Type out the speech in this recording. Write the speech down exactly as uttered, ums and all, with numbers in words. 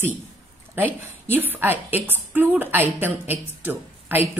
C, right? If I exclude item X two, I two,